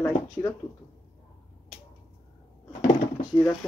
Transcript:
Lá e tira tudo. Tira com